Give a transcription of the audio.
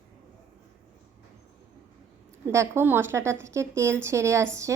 দেখো মশলাটা থেকে তেল ছেড়ে আসছে।